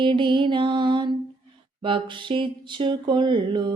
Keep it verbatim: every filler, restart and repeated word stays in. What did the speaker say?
ഭക്ഷിച്ചുകൊള്ളു.